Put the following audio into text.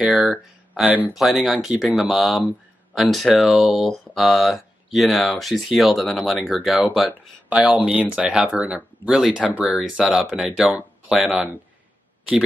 Care. I'm planning on keeping the mom until, you know, she's healed, and then I'm letting her go. But by all means, I have her in a really temporary setup, and I don't plan on keeping